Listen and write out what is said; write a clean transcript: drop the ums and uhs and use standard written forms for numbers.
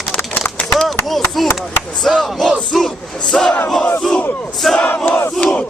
Самосуд! Самосуд! Самосуд! Самосуд!